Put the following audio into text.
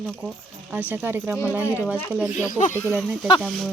नको. अशा कार्यक्रमाला हिरवाच कलर किंवा पोपटी कलर नेतात, त्यामुळे.